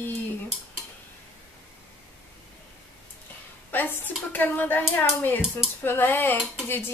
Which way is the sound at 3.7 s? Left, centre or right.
Left.